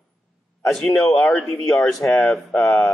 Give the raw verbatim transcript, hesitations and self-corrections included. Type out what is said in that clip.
As you know, our D V Rs have, uh,